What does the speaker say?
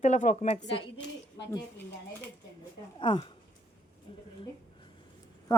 Frock max. ഇത് മറ്റേ പ്രിന്റാണ്, ഇത് എടുത്തിട്ടുണ്ട് കേട്ടോ. ആ. എന്റെ പ്രിന്റ്.